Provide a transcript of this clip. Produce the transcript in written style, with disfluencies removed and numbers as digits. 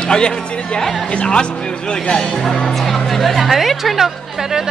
Oh, you haven't seen it yet? It's awesome. It was really good. I think it turned out better.